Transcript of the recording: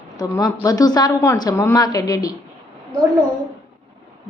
તો બધું સારું કોણ છે, મમ્મા કે ડેડી? દોનો.